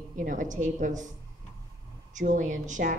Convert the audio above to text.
you know, a tape of Julian Schacht.